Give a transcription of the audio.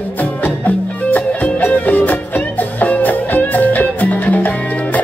(no speech)